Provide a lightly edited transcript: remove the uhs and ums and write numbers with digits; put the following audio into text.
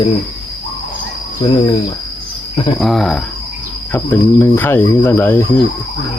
เป็น 011 บ่ ถ้าเป็นหนึ่งไทยคือจังใดคือ